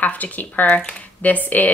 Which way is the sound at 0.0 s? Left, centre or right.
Left.